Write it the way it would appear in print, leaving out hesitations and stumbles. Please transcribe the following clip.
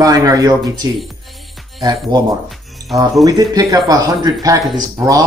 Buying our Yogi tea at Walmart. But we did pick up a 100 pack of this.